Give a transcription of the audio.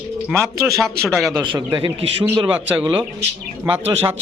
মাত্র 700 টাকা দর্শক, দেখেন কি সুন্দর বাচ্চাগুলো, মাত্র 700।